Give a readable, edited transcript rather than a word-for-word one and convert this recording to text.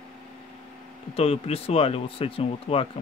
Которую прислали вот с этим вот лаком.